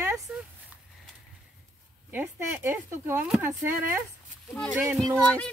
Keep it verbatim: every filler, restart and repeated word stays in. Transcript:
Eso. Este, esto que vamos a hacer es de nuestro.